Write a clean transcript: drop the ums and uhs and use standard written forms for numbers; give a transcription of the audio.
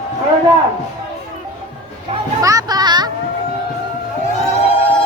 বাবা।